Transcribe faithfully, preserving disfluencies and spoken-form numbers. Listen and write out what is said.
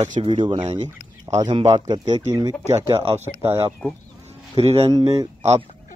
से वीडियो बनाएंगे। आज हम बात करते हैं कि इनमें क्या क्या आवश्यकता है आपको। फ्री रेंज में आप।